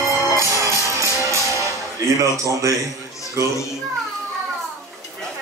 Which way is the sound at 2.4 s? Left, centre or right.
Right.